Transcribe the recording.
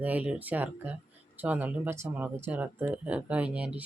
അതിൽ ചേർക്കുക. ചുവന്നുള്ളിയും പച്ചമുളകും ചേർത്ത് കഴിഞ്ഞതിന്.